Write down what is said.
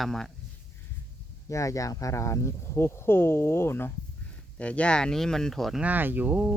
มา หญ้ายางพารานี้โอ้โหเนาะ แต่หญ้านี้มันถอนง่ายอยู่